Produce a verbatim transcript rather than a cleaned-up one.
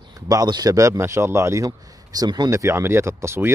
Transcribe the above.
بعض الشباب ما شاء الله عليهم يسمحونا في عمليات التصوير.